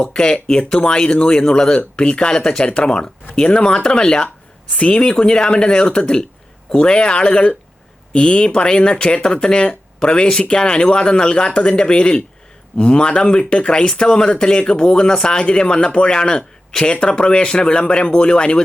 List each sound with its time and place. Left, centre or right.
0.0 s speech: left
4.7 s speech: left
5.1 s speech: centre